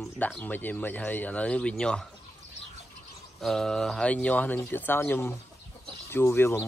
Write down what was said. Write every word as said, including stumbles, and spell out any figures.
ដាក់មិនអីមិនហើយឥឡូវនេះវាញាស់អឺហើយញាស់នឹងទៀតសោតខ្ញុំជួវា។